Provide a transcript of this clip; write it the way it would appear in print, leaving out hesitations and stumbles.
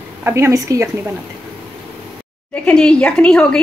अभी हम इसकी यखनी बनाते हैं। देखें जी, यखनी हो गई।